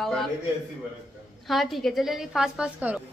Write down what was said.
पहले भी ऐसी। हाँ ठीक है, चलिए फास्ट फास्ट करो।